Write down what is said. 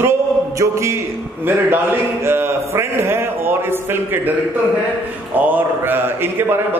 जो कि मेरे डार्लिंग फ्रेंड हैं और इस फिल्म के डायरेक्टर हैं, और इनके बारे में।